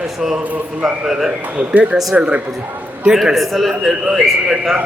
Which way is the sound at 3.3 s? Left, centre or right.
Centre.